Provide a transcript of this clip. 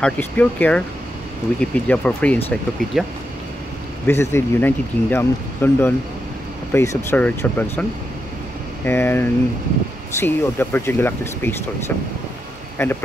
Heart is Pure Care, Wikipedia for free encyclopedia. Visited United Kingdom, London, a place of Sir Richard Branson, and CEO of the Virgin Galactic Space Tourism, and the